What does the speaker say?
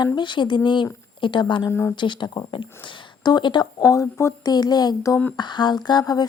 আনবেন সেদিনই এটা বানানোর চেষ্টা করবেন। তো এটা অল্প তেলে একদম হালকাভাবে।